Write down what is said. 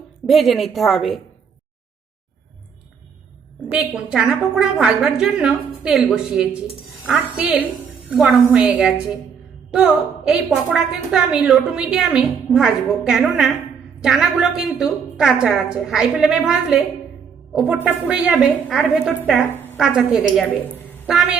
ভেজে নিতে হবে। দেখুন, চানা পকোড়া ভাজবার জন্য তেল বসিয়েছি আর তেল গরম হয়ে গেছে। তো এই পকোড়া কিন্তু আমি লো টু মিডিয়ামে ভাজবো, কেননা চানাগুলো কিন্তু কাঁচা আছে। হাই ফ্লেমে ভাজলে ওপরটা পুড়ে যাবে আর ভেতরটা কাঁচা থেকে যাবে। তো আমি